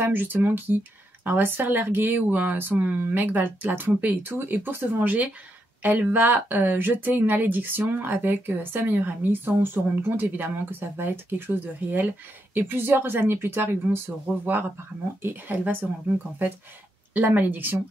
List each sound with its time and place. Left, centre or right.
0.0 s speech: right
17.1 s speech: right